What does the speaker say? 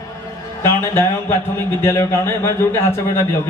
কাৰণে, দায়ং প্ৰাথমিক বিদ্যালয়ৰ কাৰণে এবাৰ জোৰকৈ হাত চাপৰি এটা দিয়ক।